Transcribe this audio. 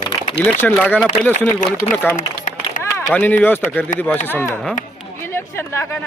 Election लागाना पहिले सुनील भाऊ तुमनं काम पाणीनी व्यवस्था कर दिली भाषी समजा. हां. इलेक्शन लागाना.